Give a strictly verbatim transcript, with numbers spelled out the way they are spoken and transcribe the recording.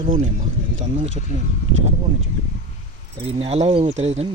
బాగున్నాయమ్మా, ఎంత అందంగా చెట్లు ఉన్నాయి, చాలా బాగున్నాయి చెట్లు. మరి ఈ నేల ఏమో తెలియదు కానీ.